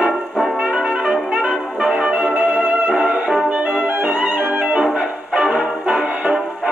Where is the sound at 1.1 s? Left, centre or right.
Centre.